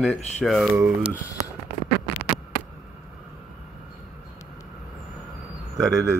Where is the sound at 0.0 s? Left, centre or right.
Centre.